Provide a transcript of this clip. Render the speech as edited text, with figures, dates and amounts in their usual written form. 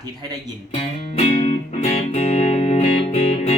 ธิตให้ได้ยิน